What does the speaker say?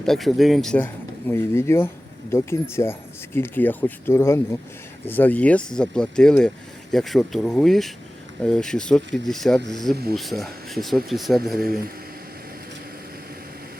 Так що дивимося мої відео до кінця, скільки я хоч торгану. За в'їзд заплатили, якщо торгуєш, 650 з буса, 650 гривень.